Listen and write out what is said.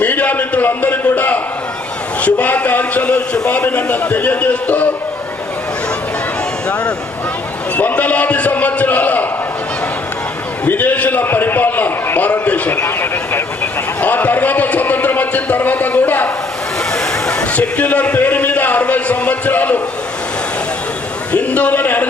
Media మిత్రులందరికీ కూడా శుభాకాంక్షలు, శుభాభినందనలు తెలియజేస్తూ, వందలాది సంవత్సరాల విదేశీయుల పరిపాలన భారతదేశం, ఆ తర్వాత స్వతంత్రం వచ్చిన తర్వాత కూడా సెక్యులర్ పేరు మీద 60 సంవత్సరాలు హిందువులని.